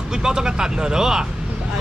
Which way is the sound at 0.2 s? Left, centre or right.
Right.